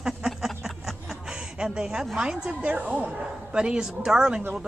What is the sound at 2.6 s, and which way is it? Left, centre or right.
Speech, right.